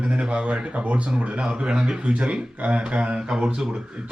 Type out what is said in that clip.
ഭാഗമായിട്ട് കബോർഡ്സ് ഒന്നും കൊടുത്തില്ല. അവർക്ക് വേണമെങ്കിൽ ഫ്യൂച്ചറിൽ കബോർഡ്സ്.